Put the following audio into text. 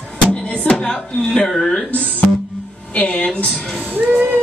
And it's about nerds and.